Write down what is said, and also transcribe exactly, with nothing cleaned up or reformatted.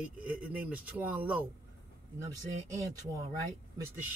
His name is Twan Low. You know what I'm saying? Antoine, right? Mister